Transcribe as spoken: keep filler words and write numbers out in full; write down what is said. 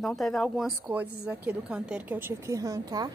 Então teve algumas coisas aqui do canteiro que eu tive que arrancar.